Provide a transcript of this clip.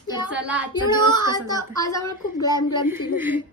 तर चला, आजचा दिवस कसा जातोय? आज आम्हाला खूप glam glam feel.